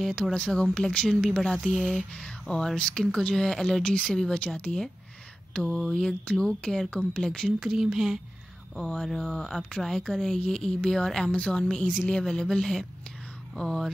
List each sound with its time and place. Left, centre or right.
0.1 s speech: centre
1.2 s speech: centre
2.1 s speech: centre
5.7 s speech: centre
7.6 s speech: centre
8.8 s speech: centre
11.3 s speech: centre